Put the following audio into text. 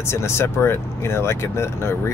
It's in a separate, you know, like in a